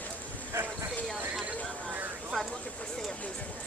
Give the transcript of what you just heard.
If I'm looking for, say, a baseball.